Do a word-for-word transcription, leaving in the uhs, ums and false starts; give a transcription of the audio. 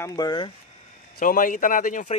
Number. So makikita natin yung frame.